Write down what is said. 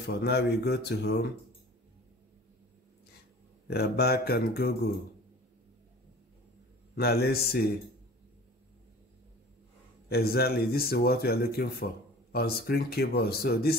For now we go to home. We are back on Google. Now let's see. Exactly, this is what we are looking for on screen keyboard. So this